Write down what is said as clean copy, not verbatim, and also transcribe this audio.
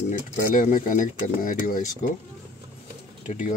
Minute पहले हमें connect करना है डिवाइस को। तो डिवाइस।